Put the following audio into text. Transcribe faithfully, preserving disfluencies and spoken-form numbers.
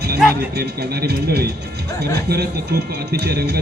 करणारी, प्रेम करणारी मंडळी खरोखरच खूप अतिशय रंगत.